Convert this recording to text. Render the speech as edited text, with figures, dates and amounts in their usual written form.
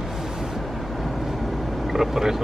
Pero pareho.